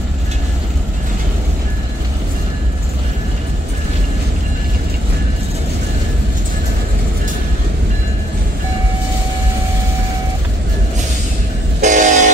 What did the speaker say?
(no speech)